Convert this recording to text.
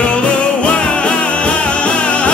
The